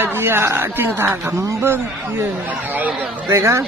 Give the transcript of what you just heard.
Iyâ, cinta kembang. Iyâ. Ya kan?